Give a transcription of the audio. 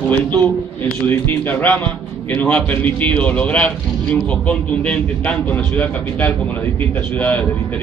Juventud en sus distintas ramas, que nos ha permitido lograr un triunfo contundente tanto en la ciudad capital como en las distintas ciudades del interior.